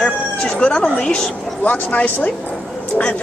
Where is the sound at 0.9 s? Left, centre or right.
Centre.